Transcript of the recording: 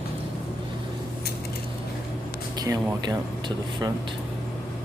Can walk out to the front.